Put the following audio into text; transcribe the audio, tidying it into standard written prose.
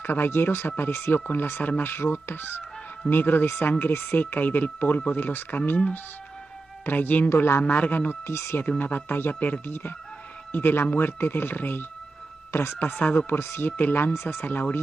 Caballeros apareció con las armas rotas, negro de sangre seca y del polvo de los caminos, trayendo la amarga noticia de una batalla perdida y de la muerte del rey, traspasado por 7 lanzas a la orilla.